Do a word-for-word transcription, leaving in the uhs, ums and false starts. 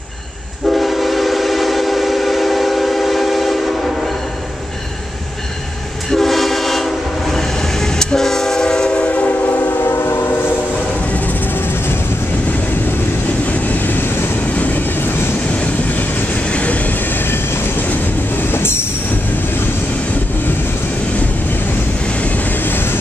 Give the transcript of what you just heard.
(no speech)